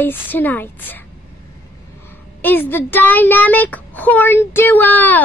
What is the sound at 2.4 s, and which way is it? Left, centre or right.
A child's voice, centre.